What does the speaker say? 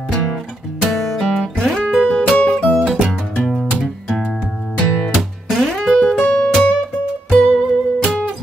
(no speech)